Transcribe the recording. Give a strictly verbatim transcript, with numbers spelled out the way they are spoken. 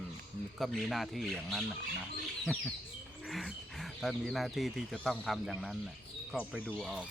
ก็มีหน้าที่อย่างนั้นนะนะ ท่านมีหน้าที่ที่จะต้องทำอย่างนั้นน่ะก็ไปดูเอา